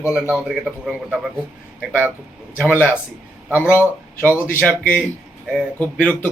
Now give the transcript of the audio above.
বলেন না আমাদেরকে একটা প্রোগ্রাম করতে, আমরা খুব ঝামেলা আছি। আমরাও সভাপতি সাহেবকে খুব বিরক্ত।